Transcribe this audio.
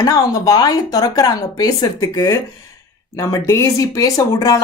ஆனா அவங்க வாயை திறக்கிறாங்க பேசுறதுக்கு. நம்ம டேசி பேச விடுறாளா?